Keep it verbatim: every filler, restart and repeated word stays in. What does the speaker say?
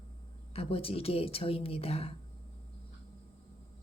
아버지, 이게 저입니다.